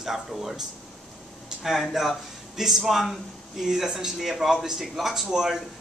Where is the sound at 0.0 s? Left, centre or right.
Centre.